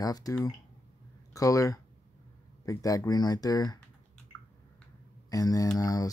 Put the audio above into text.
Have to. Color, pick that green right there. And then